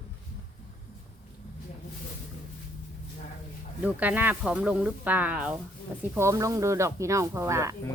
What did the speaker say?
ดูกาหน้าผอมลงหรือเปล่า ก็สิผอมลงดูดอกพี่น้อง เพราะว่า